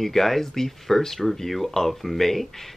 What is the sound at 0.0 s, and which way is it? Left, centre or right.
Speech, centre.